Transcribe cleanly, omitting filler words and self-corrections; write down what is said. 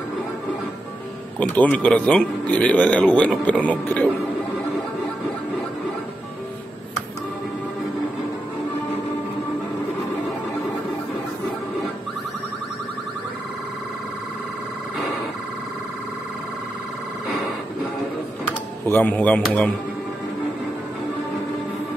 Con todo mi corazón que veo algo bueno, pero no creo. Jugamos, jugamos, jugamos.